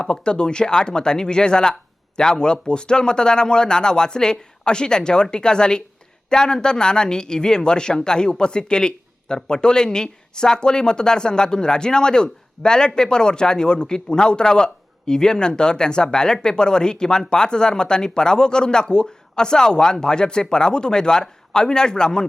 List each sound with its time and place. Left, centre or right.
0.0 s speech: left